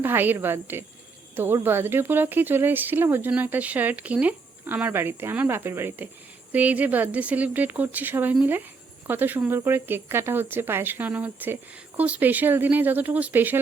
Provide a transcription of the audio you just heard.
ভাইয়ের বার্থডে, তো ওর বার্থডে উপলক্ষেই চলে এসেছিলাম ওর জন্য একটা শার্ট কিনে আমার বাড়িতে, আমার বাপের বাড়িতে। তো এই যে বার্থডে সেলিব্রেট করছি সবাই মিলে, কত সুন্দর করে কেক কাটা হচ্ছে, পায়েস খাওয়ানো হচ্ছে। খুব স্পেশাল দিনে যতটুকু স্পেশাল।